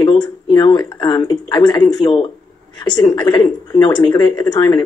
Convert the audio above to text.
Giggled, you know, I didn't feel, I just didn't, like, I didn't know what to make of it at the time, and it